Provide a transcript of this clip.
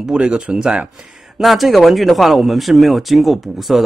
怖的一个存在啊。那这个玩具的话呢，我们是没有经过补色的。